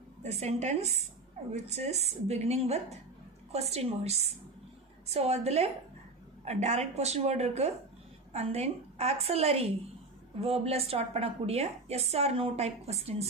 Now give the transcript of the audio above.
The sentence which is beginning with question words. So அதில் direct question word இருக்குது, and then auxiliary waybill start பண்ணக்கூடிய yes or no type questions.